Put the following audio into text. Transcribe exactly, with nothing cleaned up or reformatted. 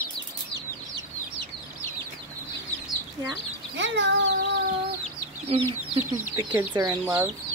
Yeah. Hello. The kids are in love.